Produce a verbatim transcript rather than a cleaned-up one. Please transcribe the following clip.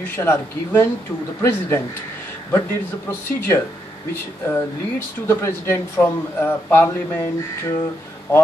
Are given to the president, but there is a procedure which uh, leads to the president from uh, parliament uh, or.